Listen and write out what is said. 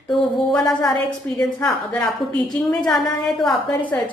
तो वो वाला सारा एक्सपीरियंस। हाँ, अगर आपको टीचिंग में जाना है तो आपका रिसर्च।